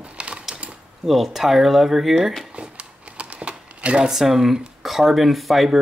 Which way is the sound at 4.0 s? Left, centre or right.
Centre.